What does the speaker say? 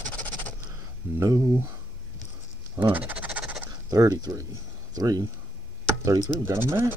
No. All right. 33. 3. 33. We got a match.